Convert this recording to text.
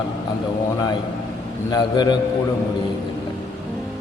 அந்த ஓநாய் நகரக்கூட முடியவில்லை.